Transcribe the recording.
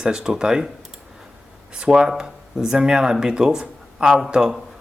Tutaj. Swap, zamiana bitów, auto.